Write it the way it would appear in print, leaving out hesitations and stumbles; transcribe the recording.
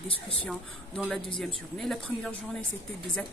Discussions dans la deuxième journée. La première journée, c'était des